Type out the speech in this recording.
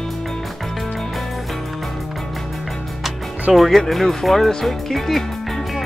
So we're getting a new floor this week, Kiki?